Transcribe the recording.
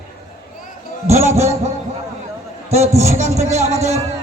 ঢোলাতে। তো সেখান থেকে আমাদের।